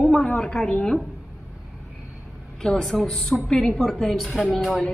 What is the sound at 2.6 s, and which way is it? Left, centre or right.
A woman's voice, centre.